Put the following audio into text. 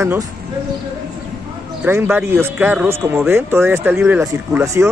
Traen varios carros, como ven, todavía está libre la circulación.